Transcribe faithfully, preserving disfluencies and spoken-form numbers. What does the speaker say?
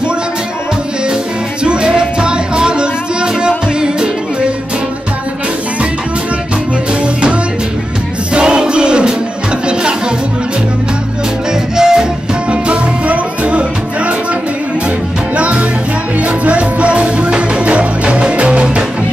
Put me on, yeah. Too airtight on the steering wheel. So good, nothing like a woman with a master plan. I come closer, definitely. Like candy, I taste so sweet. Oh, yeah.